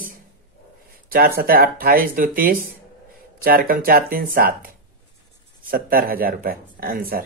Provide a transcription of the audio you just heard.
4 7 28, 2 30, 4 कम 4 3 7, 70,000 रुपये आंसर।